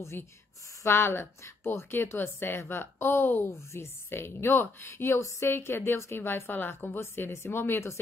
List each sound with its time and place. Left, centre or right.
0.8 s a woman's voice: left
3.4 s a woman's voice: left